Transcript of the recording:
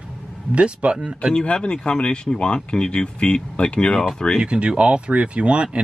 This button... Can you have any combination you want? Can you do feet? Like, can you do all three? You can do all three if you want, and